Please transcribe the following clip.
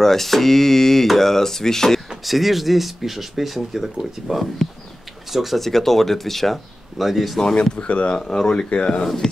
Россия священная. Сидишь здесь, пишешь песенки такой, типа. Все, кстати, готово для Твича. Надеюсь, на момент выхода ролика.